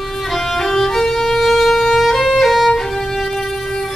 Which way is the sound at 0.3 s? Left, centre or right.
Centre.